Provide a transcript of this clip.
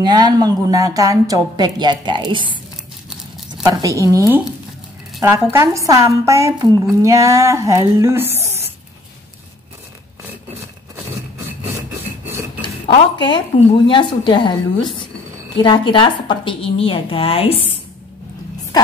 Dengan menggunakan cobek ya guys. Seperti ini. Lakukan sampai bumbunya halus. Oke, bumbunya sudah halus. Kira-kira seperti ini ya guys.